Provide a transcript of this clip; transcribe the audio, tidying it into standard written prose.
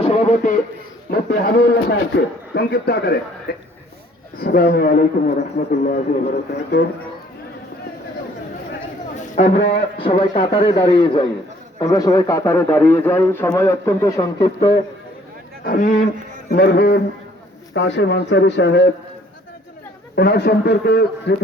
সভাপতি মুফতি হাবিবুল্লাহ সাহেবকে সংক্ষিপ্ত আকারে। আসসালামু আলাইকুম রহমতুল্লাহ বারাকাতুহু। আমরা সবাই কাতারে দাঁড়িয়ে যাই, আমরা সবাই কাতারে দাঁড়িয়ে যাই। সময় অত্যন্ত সংক্ষিপ্ত। আমি মরহুম কাশেম আনসারী সাহেব, ওনার সম্পর্কে স্মৃতি।